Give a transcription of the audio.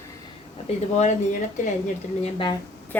അപ്പോൾ ഇതുപോലെ നീളത്തിൽ അരിഞ്ഞെടുത്തിട്ടുണ്ട്. ഞാൻ ബാക്ക്.